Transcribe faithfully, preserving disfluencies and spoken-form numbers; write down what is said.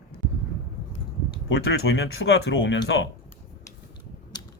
볼트를 조이면 추가 들어오면서.